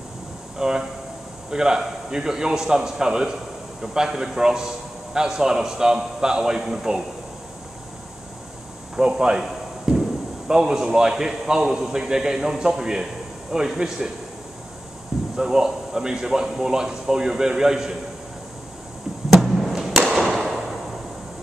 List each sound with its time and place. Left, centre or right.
0.6 s a man's voice: centre
8.9 s a man's voice: centre
9.4 s a sound: centre
10.5 s a man's voice: centre
15.3 s a man's voice: centre
19.4 s a sound: centre